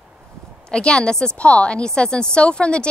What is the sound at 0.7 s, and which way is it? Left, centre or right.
A woman's voice, centre.